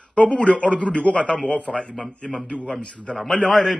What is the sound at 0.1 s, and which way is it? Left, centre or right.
A man's voice, left.